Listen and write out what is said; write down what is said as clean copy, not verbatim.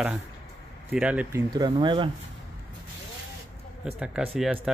Para tirarle pintura nueva. Esta casi ya está.